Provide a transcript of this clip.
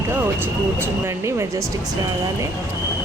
వచ్చి కూర్చుందండి మెజెస్టిక్స్ రాగానే.